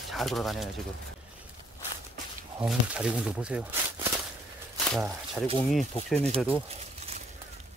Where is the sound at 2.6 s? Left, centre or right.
Centre.